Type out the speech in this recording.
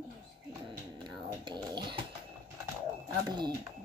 I'll be.